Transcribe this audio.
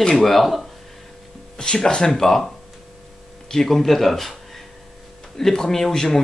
World, super sympa, qui est complète off. Les premiers où j'ai mon